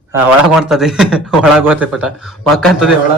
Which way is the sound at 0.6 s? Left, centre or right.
Centre.